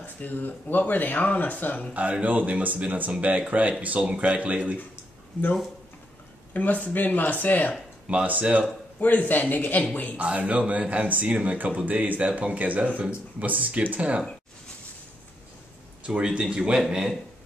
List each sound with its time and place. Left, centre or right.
0.0 s speech: left
2.0 s speech: right
6.5 s speech: left
8.1 s speech: right
9.0 s speech: left
10.1 s speech: right
16.1 s speech: centre